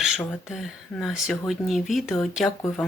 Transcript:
Завершувати на сьогодні відео. Дякую вам.